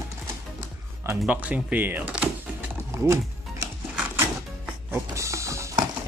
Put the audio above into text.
Unboxing fail. Boom. Oops.